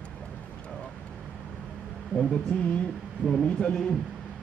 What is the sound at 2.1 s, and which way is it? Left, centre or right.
Speech, centre.